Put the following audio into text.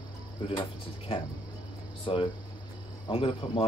We'll do nothing to the cam. So I'm going to put my